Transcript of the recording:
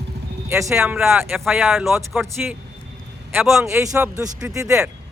এসে আমরা FIR lodge করছি এবং এইসব দুষ্কৃতীদের।